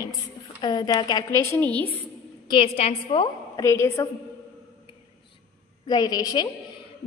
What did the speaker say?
The calculation is K stands for radius of gyration,